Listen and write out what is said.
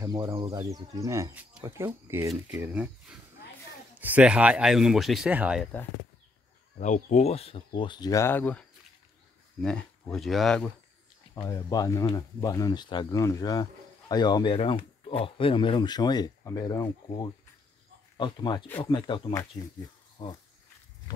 Morar em um lugar desse aqui, né? Qualquer um queira, né? Serraia, aí eu não mostrei serraia, tá? Lá o poço de água, né? Poço de água. Aí, banana estragando já. Aí, ó, almeirão, ó, vendo almeirão no chão aí? Almeirão, couve. Ó o tomate, ó como é que tá o tomatinho aqui, ó.